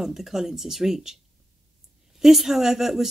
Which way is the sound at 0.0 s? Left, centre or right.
Centre.